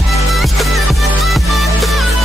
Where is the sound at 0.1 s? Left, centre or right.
Centre.